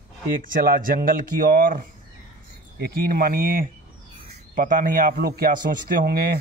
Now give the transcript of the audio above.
एक चला जंगल की ओर। यकीन मानिए, पता नहीं आप लोग क्या सोचते होंगे।